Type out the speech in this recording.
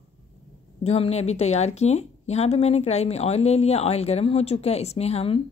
जो हमने अभी तैयार किए हैं। यहाँ पे मैंने कढ़ाई में ऑयल ले लिया, ऑयल गर्म हो चुका है। इसमें हम